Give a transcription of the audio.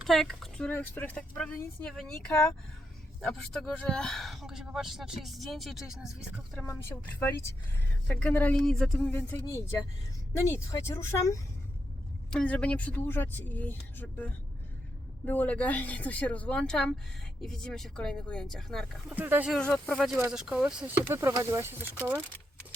Tak, z których tak naprawdę nic nie wynika. Oprócz tego, że mogę się popatrzeć na czyjeś zdjęcie i czyjeś nazwisko, które ma mi się utrwalić, tak generalnie nic za tym więcej nie idzie. No nic, słuchajcie, ruszam. Więc żeby nie przedłużać i żeby było legalnie, to się rozłączam i widzimy się w kolejnych ujęciach. Narka. Matylda się już odprowadziła ze szkoły, w sensie wyprowadziła się ze szkoły.